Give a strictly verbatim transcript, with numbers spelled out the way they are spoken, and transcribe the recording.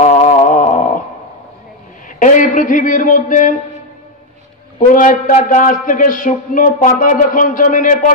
এই পৃথিবীর মধ্যে কোন একটা গাছ থেকে শুকনো পাতা যখন জমিনে পড়ে।